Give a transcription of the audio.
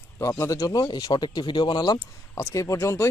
তো আপনাদের জন্য এই শর্ট একটি ভিডিও বানালাম। আজকে এই পর্যন্তই।